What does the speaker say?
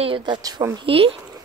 You that from here.